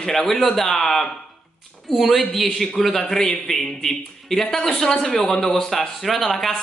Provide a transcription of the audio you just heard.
C'era quello da 1,10 e quello da 3,20. In realtà questo non sapevo quando costasse, sono andato alla